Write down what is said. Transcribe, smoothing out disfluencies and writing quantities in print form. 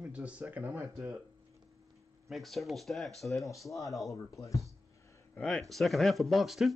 Give me just a second. I might have to make several stacks so they don't slide all over the place. All right, second half of box two.